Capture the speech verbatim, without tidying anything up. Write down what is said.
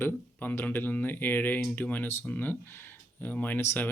പന്ത്രണ്ടിൽ നിന്ന് ഏഴ് ഇൻറ്റു മൈനസ് ഒന്ന് മൈനസ് സെവൻ.